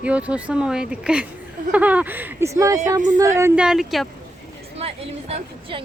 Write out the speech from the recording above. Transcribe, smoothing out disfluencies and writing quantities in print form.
Yo, toslamamaya dikkat. İsmail, sen bunlara önderlik yap. İsmail, elimizden tutacaksın.